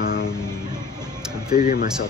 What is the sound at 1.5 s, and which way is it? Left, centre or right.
Speech, left.